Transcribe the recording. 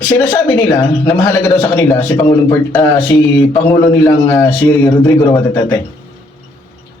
Sinasabi nila na mahalaga daw sa kanila si Pangulo nilang si Rodrigo Roa Duterte.